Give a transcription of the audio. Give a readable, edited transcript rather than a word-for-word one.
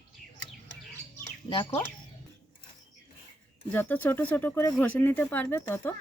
দেখো, যত ছোট ছোট করে ঘষে নিতে পারবে তত।